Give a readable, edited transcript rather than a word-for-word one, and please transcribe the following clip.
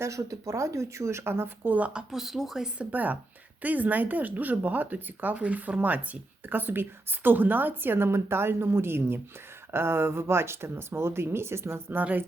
Те, що ти по радіо чуєш, а навколо, а послухай себе. Ти знайдеш дуже багато цікавої інформації. Така собі стагнація на ментальному рівні. Ви бачите, в нас молодий місяць.